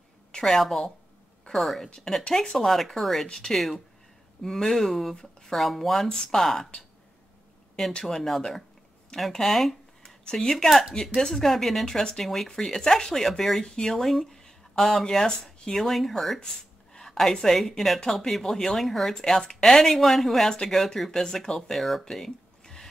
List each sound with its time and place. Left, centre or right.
0.3 s a sound: centre
0.6 s speech: centre
8.0 s speech: centre
11.4 s speech: centre
11.8 s speech: centre
22.1 s a sound: centre